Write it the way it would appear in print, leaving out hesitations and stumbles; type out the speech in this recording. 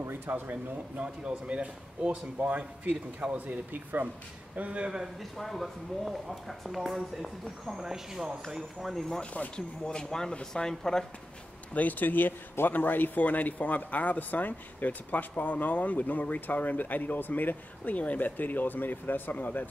Retails around $90 a metre. Awesome buying, a few different colours there to pick from. And we move over this way, we've got some more offcuts and nylons, and it's a good combination roll, so you'll find you might find two more than one of the same product. These two here, lot number 84 and 85 are the same. It's a plush pile nylon with normal retail around about $80 a metre. I think you're around about $30 a metre for that, something like that.